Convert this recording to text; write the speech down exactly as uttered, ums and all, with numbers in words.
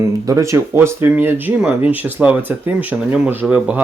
До речі, острів Міяджіма, він ще славиться тим, що на ньому живе багато.